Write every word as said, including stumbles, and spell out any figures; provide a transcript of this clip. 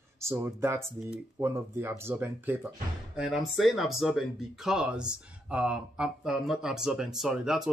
So that's the one of the absorbent paper. And I'm saying absorbent because, um, I'm, I'm not absorbent, sorry, that's what